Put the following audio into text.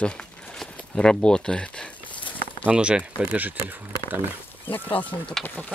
Работает. А ну, Жень, подержи телефон, камеру. На красном только пока.